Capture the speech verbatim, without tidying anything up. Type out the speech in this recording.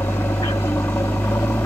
(no speech)